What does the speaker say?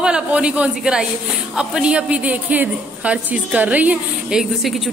वाला पोनी कौन सी कराई है, अपनी अपनी देखे हर चीज कर रही है, एक दूसरे की।